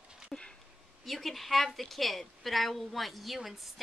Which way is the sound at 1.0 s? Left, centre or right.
Centre.